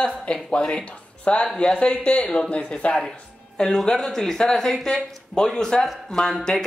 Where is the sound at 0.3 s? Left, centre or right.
Left.